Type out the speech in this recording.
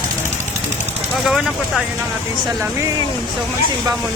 Pagawa na po tayo ng ating salamin. So magsimba muna.